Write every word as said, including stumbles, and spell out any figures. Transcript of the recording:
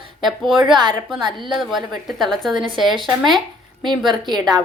എപ്പോഴും അരപ്പ് നല്ലതുപോലെ വെട്ടി തിളച്ചതിന് ശേഷമേ മീൻ പെറുക്കി ഇടാവൂ.